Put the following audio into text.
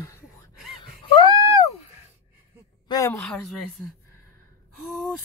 Woo! Man, my heart is racing. Ooh.